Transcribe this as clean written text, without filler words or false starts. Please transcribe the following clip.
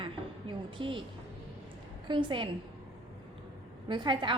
อยู่ที่ ครึ่งเซน หรือใครจะเอา